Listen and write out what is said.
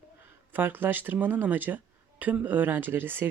Farklılaştırmanın amacı tüm öğrencileri.